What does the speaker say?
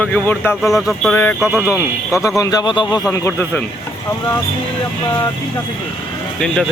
সখীপুর তালতলা চত্বরে কতজন কতক্ষণ যাবত অবস্থান করতেছেন? আমরা আছি আপনার 3টা থেকে। 3টা।